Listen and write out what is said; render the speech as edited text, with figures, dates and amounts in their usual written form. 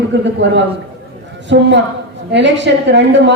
கொடுக்கறதுக்கு வருவாங்க. சும்மா எலெக்ஷனுக்கு 2 மாசம்.